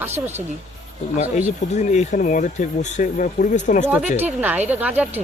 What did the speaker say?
আশেপাশেরই। তো এই যে প্রতিদিন এখানে মদের ঠেক বসছে, মানে পরিবেশ তো নষ্ট হচ্ছে। মদের ঠিক না, এটা গাঁজার ঠিক।